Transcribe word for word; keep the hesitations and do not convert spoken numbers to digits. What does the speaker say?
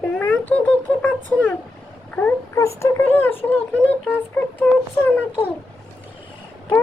মাকে দেখতে পাচ্ছি না। খুব কষ্ট করে আসলে এখানে কাজ করতে হচ্ছে আমাকে। তো।